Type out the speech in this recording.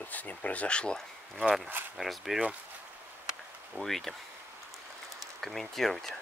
Тут с ним произошло. Ну ладно, разберем, увидим. Комментируйте.